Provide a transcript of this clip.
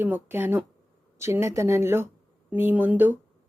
మొక్కాను. చిన్నతనంలో నీ ముందు.